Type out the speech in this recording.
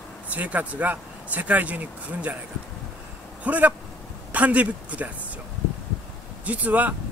生活が世界中に来るんじゃないかと。これがパンデミックですよ。実は。